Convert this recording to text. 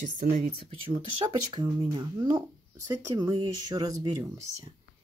Становиться почему-то шапочкой у меня, но с этим мы еще разберемся.